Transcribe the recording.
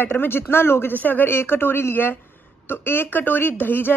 Batter में जितना लोगे, जैसे अगर एक कटोरी लिया है तो एक कटोरी दही जाएगी।